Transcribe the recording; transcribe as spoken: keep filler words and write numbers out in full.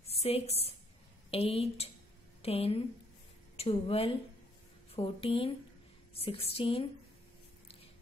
Six, eight, ten, twelve, fourteen, sixteen.